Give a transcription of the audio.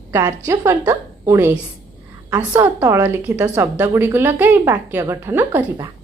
କାର୍ଯ୍ୟଫର୍ଦ୍ଦ 19। ଆସ ତଳ ଲିଖିତ ଶବ୍ଦଗୁଡ଼ିକୁ ଲଗାଇ ବାକ୍ୟ ଗଠନ କରିବା।